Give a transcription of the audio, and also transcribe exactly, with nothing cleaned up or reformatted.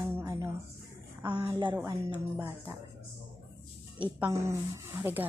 Ano, ah, laruan ng bata. Ipang regalo.